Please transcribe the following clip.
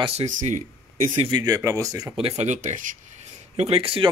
Faço esse vídeo aí pra vocês, pra poder fazer o teste. Eu creio que se